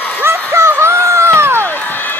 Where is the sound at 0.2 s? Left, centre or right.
Right.